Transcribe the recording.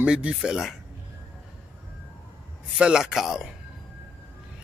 Medi Fela. Felakal.